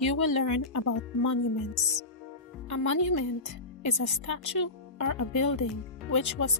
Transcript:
You will learn about monuments. A monument is a statue or a building which was